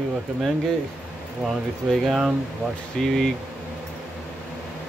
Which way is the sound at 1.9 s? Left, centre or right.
Centre.